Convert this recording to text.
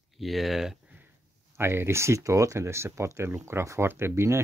E aerisit tot, deci se poate lucra foarte bine.